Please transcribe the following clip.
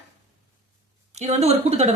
இது வந்து ஒரு கூட்டுத்தொடர்.